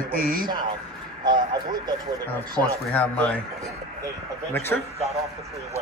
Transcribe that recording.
E. And of course we have my mixer.